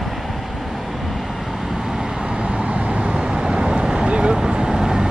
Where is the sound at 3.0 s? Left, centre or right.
Right.